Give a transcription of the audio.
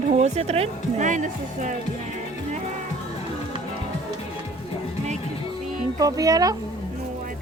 Hose drin? Nein, das ist Make it be. Probieren. No, I